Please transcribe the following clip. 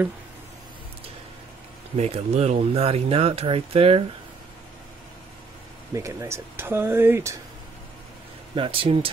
Make a little knotty knot right there. Make it nice and tight. Not too